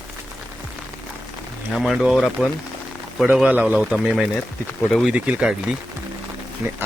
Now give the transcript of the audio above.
ह्या मांडवावर आपण पडवळा लावला होता मे महिन्यात, तिची पडवळी देखील काढली आणि.